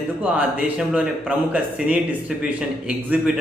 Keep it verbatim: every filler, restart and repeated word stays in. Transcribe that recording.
ఆ దేశంలోని ప్రముఖ సినీ డిస్ట్రిబ్యూషన్ ఎగ్జిబిటర్.